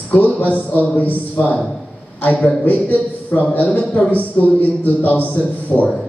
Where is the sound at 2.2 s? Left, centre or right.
Left.